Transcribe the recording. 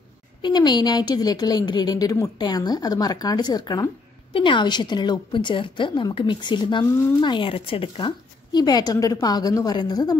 പിന്നെ മെയിനായിട്ട് ഇതിലേക്കുള്ള ഇൻഗ്രീഡിയന്റ് ഒരു മുട്ടയാണ്, അത് മറക്കാണ്ട് ചേർക്കണം. പിന്നെ ആവശ്യത്തിനുള്ള ഉപ്പും ചേർത്ത് നമുക്ക് മിക്സിയിൽ നന്നായി അരച്ചെടുക്കാം. ഈ ബാറ്ററിന്റെ ഒരു പാകം എന്ന് പറയുന്നത് നമ്മൾ